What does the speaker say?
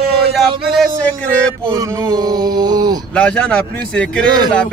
Il n'y a plus de secret pour nous. L'argent n'a plus secret. La